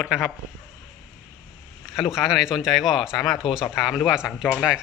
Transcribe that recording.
นะครับ ถ้าลูกค้าท่านไหนสนใจก็สามารถโทรสอบถามหรือว่าสั่งจองได้